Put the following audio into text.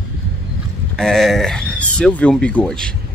Se eu ver um bigode.